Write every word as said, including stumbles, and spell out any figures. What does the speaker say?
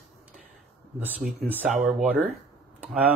The sweet and sour water. Um,